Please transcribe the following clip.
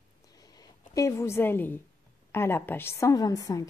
Et vous allez à la page 125.